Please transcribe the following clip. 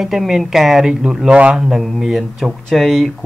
តែមានការរីកលូតលាស់និងមានជោគជ័យ។